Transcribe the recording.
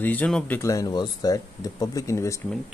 Reason of decline was that the public investment.